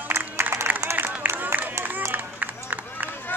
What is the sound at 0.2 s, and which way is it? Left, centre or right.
Music, right.